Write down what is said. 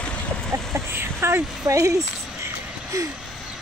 Her face.